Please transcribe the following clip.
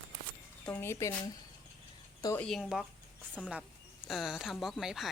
ตรงนี้เป็น โต๊ะยิงบล็อกสำหรับ ทำบล็อกไม้ไผ่